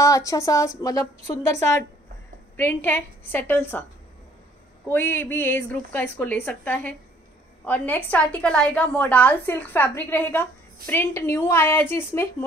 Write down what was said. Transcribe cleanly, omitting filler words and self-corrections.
अच्छा सा मतलब सुंदर सा प्रिंट है, सेटल सा, कोई भी एज ग्रुप का इसको ले सकता है। और नेक्स्ट आर्टिकल आएगा, modal silk fabric रहेगा, प्रिंट न्यू आया है जी इसमें।